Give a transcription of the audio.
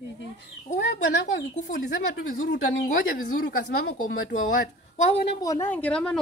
Wewe bwanako akikufa ulisema tu vizuri utaningoja vizuri, ukasimama kwa umati wa watu. Wawone mbolangira mana.